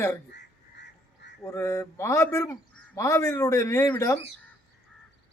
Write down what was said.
இருக்கு. ஒரு மாபெரும் மாவீரருடைய நினைவிடம்.